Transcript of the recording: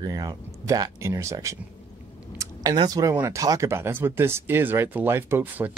Out that intersection. And that's what I want to talk about. That's what this is, right? The Lifeboat.